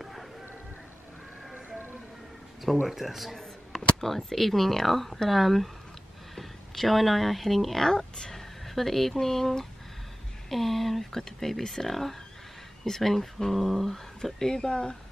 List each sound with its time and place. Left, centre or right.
0.0 s a sound: centre
2.9 s speech: centre
4.0 s speech: centre
7.9 s speech: centre
8.6 s speech: centre; by 15.0 s left